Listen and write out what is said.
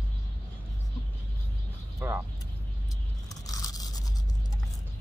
Yeah.